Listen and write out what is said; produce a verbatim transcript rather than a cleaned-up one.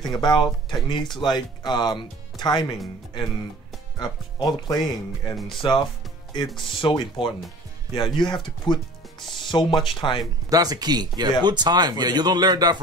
About techniques like um, timing and uh, all the playing and stuff, it's so important. Yeah, you have to put so much time. That's the key. Yeah, Yeah. put time. Yeah, you don't learn that.